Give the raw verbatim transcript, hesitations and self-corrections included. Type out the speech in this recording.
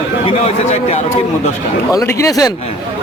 কিনা হয়েছে চারটে, আরো কিনবো দশটা। অলরেডি কিনেছেন? হ্যাঁ।